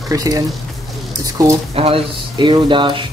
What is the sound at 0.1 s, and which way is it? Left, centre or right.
Speech, centre.